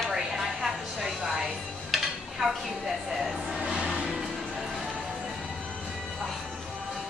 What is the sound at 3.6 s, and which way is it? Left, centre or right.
Music, centre.